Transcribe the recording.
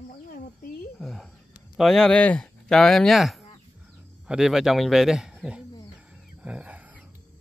Mỗi người một tí. Thôi nhá, đi. Chào em nhá. Thôi đi vợ chồng mình về đi.